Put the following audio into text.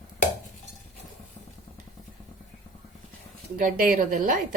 ಗಡ್ಡೆ ಇರೋದೆಲ್ಲ ಈ.